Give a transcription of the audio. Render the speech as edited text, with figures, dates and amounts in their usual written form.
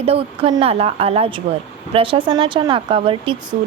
उत्खननाला आला ज्वर, प्रशासनाच्या नाकावर टिच्चून.